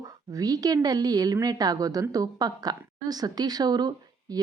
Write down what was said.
ವೀಕೆಂಡಲ್ಲಿ eliminate ಆಗೋದಂತೂ ಪಕ್ಕ. ಸತೀಶ್ ಅವರು.